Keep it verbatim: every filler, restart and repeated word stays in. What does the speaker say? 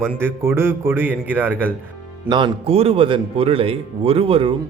வந்து கொடு கொடு என்கிறார்கள். நான் கூறுவதன் பொருளை ஒருவரும்.